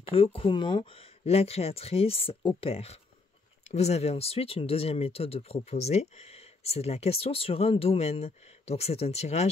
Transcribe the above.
Peu comment la créatrice opère. Vous avez ensuite une deuxième méthode proposée, c'est de la question sur un domaine. Donc c'est un tirage.